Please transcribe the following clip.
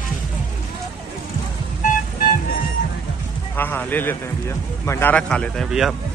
हाँ हाँ ले लेते हैं भैया, भंडारा खा लेते हैं भैया।